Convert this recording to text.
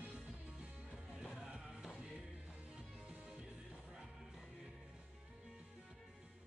That I forget. Is it Friday yet?